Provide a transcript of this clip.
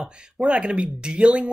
We're not going to be dealing